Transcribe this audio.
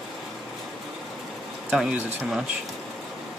Don't use it too much.